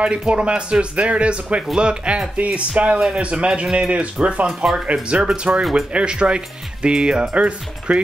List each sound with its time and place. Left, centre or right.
0.0 s speech: right
5.6 s speech: centre
5.9 s speech: right